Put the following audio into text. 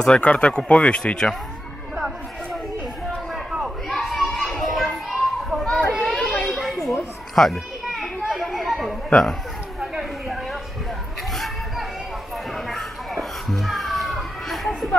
Asta e cartea cu povești aici. Haide. Da.